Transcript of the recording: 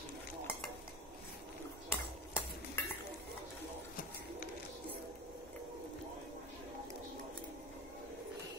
(no speech)